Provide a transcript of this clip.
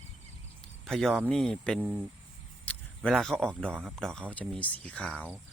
พยอมนี่เป็น เวลาเขาออกดอกครับ ดอกเขาจะมีสีขาว